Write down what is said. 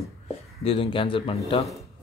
இது இதுவும் கேன்சல் பண்ணிட்டா.